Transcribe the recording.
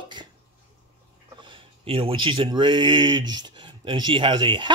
You know, when she's enraged, and she has a